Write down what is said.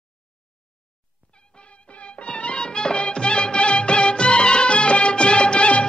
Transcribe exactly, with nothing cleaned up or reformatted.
(no speech)